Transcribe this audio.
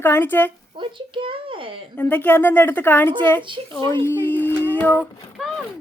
കാണിച്ചേ. What you get? എന്തൊക്കെയാണെന്ന് എടുത്ത് കാണിച്ചേ. ഒയ്യോ.